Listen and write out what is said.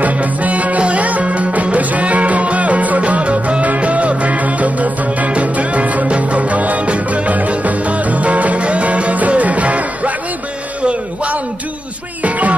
Shake your hips, shake your hips. I got a bad feeling on my fingertips, and if I don't you tell me I do it again. I say, rock me, baby, 1, 2, 3, 4.